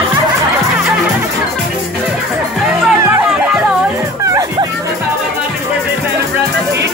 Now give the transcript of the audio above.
Birthday celebrant.